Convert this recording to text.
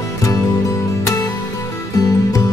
(no speech)